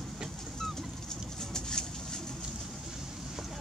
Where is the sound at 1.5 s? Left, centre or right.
Centre.